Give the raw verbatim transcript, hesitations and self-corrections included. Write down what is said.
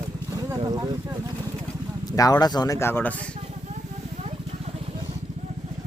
গাগড় আছে, অনেক গাগড় আছে।